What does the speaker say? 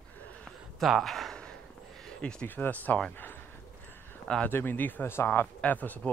That is the first time, and I do mean the first time I've ever supported.